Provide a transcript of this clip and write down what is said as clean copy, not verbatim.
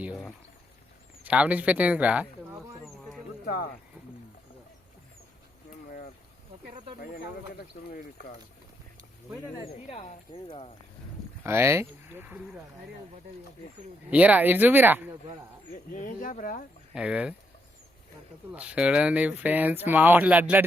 అయ్యో, చేప నుంచి పెట్టినందుకురా. అయ్ ఏరా, ఇది చూపిరా. అయ్యో. చూడండి ఫ్రెండ్స్, మా వాళ్ళు అట్లా.